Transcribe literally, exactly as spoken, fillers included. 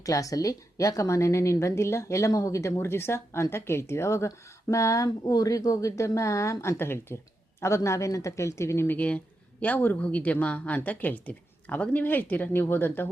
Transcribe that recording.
ಕ್ಲಾಸಲ್ಲಿ ಯಾಕಮ್ಮ ನೆನ್ನೆ ನೀನು ಬಂದಿಲ್ಲ, ಎಲ್ಲಮ್ಮ ಹೋಗಿದ್ದೆ ಮೂರು ದಿವಸ ಅಂತ ಕೇಳ್ತೀವಿ. ಆವಾಗ ಮ್ಯಾಮ್ ಊರಿಗೆ ಹೋಗಿದ್ದೆ ಮ್ಯಾಮ್ ಅಂತ ಹೇಳ್ತೀರಿ. ಆವಾಗ ನಾವೇನಂತ ಕೇಳ್ತೀವಿ ನಿಮಗೆ? ಯಾವ ಊರಿಗೆ ಹೋಗಿದ್ದೆಮ್ಮ ಅಂತ ಕೇಳ್ತೀವಿ. ಆವಾಗ ನೀವು ಹೇಳ್ತೀರ ನೀವು ಹೋದಂಥ.